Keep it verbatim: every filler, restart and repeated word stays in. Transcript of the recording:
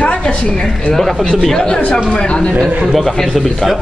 Κάκιας είναι. Η Μπόκα φέτος δεν πήγε καλά. Χειρότερος από μένα. Η Μπόκα φέτος δεν πήγε καλά.